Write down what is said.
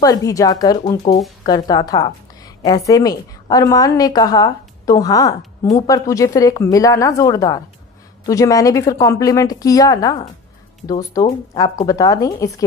पर भी जाकर उनको करता था। ऐसे में अरमान ने कहा, तो हाँ, मुंह पर तुझे फिर एक मिला ना जोरदार, तुझे मैंने भी फिर कॉम्प्लीमेंट किया ना। दोस्तों आपको बता दें, इसके